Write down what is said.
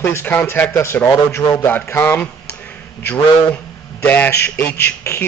Please contact us at autodrill.com, drill-hq.